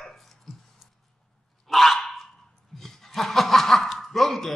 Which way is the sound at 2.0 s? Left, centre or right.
Centre.